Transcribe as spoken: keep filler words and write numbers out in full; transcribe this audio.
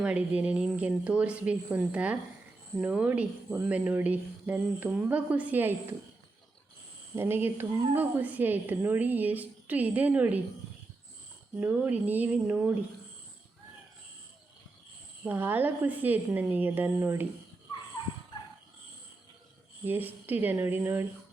ಮಾಡಿದ್ದೇನೆ ನಿಮಗೆ ತೋರಿಸಬೇಕು ಅಂತ. ನೋಡಿ, ಒಮ್ಮೆ ನೋಡಿ, ನನಗೆ ತುಂಬ ಖುಷಿಯಾಯಿತು, ನನಗೆ ತುಂಬ ಖುಷಿಯಾಯಿತು. ನೋಡಿ ಎಷ್ಟು ಇದೆ ನೋಡಿ, ನೋಡಿ ನೀವೇ ನೋಡಿ, ಬಹಳ ಖುಷಿಯಾಯಿತು ನನಗೆ ಅದನ್ನು ನೋಡಿ. ಎಷ್ಟಿದೆ ನೋಡಿ ನೋಡಿ.